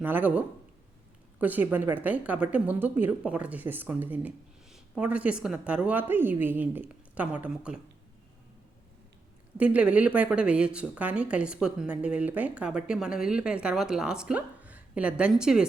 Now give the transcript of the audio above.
నలగవు, కొంచెం ఇబ్బంది పెడతాయి. కాబట్టి ముందు మీరు పౌడర్ చేసేసుకోండి. దీన్ని పౌడర్ చేసుకున్న తరువాత ఇవి వేయండి టమాటా ముక్కలు. దీంట్లో వెల్లుల్లిపాయ కూడా వేయచ్చు, కానీ కలిసిపోతుందండి వెల్లుల్లిపాయ. కాబట్టి మనం వెల్లుల్లిపాయల తర్వాత లాస్ట్లో ఇలా దంచి.